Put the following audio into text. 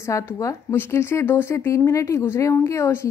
साथ हुआ। मुश्किल से 2 से 3 मिनट ही गुजरे होंगे और।